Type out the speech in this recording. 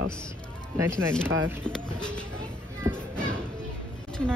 House, 1995.